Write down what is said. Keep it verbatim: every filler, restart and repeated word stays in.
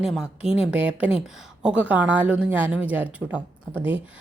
അക്കീനെയും പേപ്പനെയും ഒക്കെ കാണാമല്ലോ എന്ന് ഞാനും വിചാരിച്ചു കേട്ടോ. അപ്പോൾ ദേ.